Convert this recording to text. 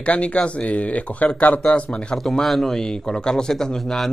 Mecánicas, escoger cartas, manejar tu mano y colocar losetas no es nada.